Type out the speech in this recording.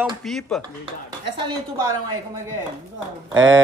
Um pipa. Essa linha tubarão aí, como é que é? É.